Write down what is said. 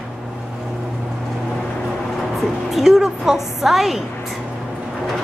It's a beautiful sight.